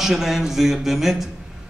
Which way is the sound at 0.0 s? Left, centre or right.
Centre.